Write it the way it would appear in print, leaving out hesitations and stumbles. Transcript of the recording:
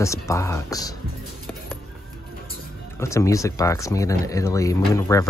This box. What's a music box made in Italy? Moonriver.